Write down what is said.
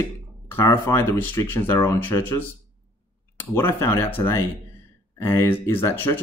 Clarify the restrictions that are on churches. What I found out today is that churches